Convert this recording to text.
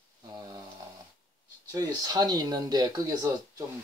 저희 산이 있는데 거기서 좀.